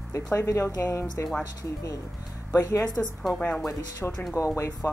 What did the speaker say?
They play video games, they watch TV. But here's this program where these children go away for